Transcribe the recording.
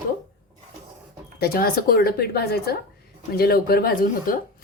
त्याच्यामुळे असं कोरडं पीठ भाजायचं म्हणजे लवकर भाजून होतं.